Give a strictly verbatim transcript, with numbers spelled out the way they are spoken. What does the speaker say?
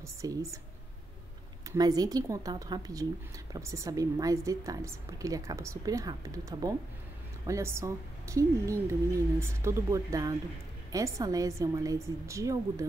Vocês. Mas entre em contato rapidinho pra você saber mais detalhes, porque ele acaba super rápido, tá bom? Olha só que lindo, meninas, todo bordado. Essa laise é uma laise de algodão.